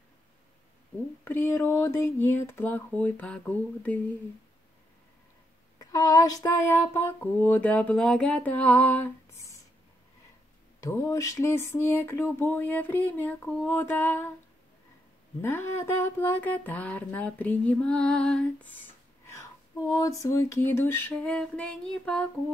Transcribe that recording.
У природы нет плохой погоды, каждая погода благодать. Дождь ли, снег, любое время года надо благодарно принимать. Отзвуки душевной непогоды.